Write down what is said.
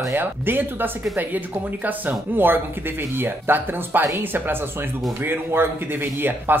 Dentro da Secretaria de Comunicação, um órgão que deveria dar transparência para as ações do governo, um órgão que deveria passar